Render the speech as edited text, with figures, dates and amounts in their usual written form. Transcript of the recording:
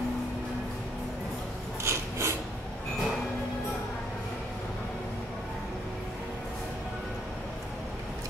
(no speech)